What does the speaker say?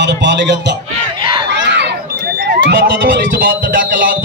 ಪಾಲಿಗಂತ ಮತ್ತೊಂದು ಬಲಿಷ್ಠವಾದ ಟ್ಯಾಕಲ್.